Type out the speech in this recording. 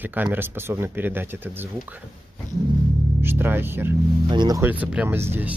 Камера способна передать этот звук. Штрайхер. Они находятся прямо здесь.